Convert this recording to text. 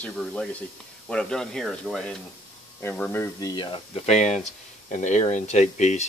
Subaru Legacy. What I've done here is go ahead and remove the fans and the air intake piece.